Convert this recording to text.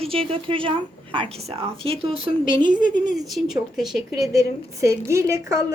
Götüreceğim. Herkese afiyet olsun. Beni izlediğiniz için çok teşekkür ederim. Sevgiyle kalın.